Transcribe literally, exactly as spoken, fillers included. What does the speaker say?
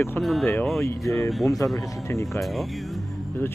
컸는데요. 이제 몸살을 했을 테니까요. 그래서.